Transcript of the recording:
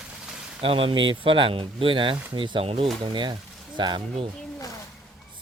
เอามันมีฝรั่งด้วยนะ มีสองลูกตรงเนี้ยสามลูก กินหรอก